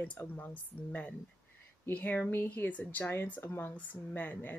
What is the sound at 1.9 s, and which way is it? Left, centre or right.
Speech, left.